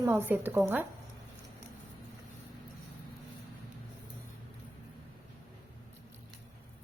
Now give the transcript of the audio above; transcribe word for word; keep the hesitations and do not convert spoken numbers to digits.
மாவு சேர்த்துக்கோங்க.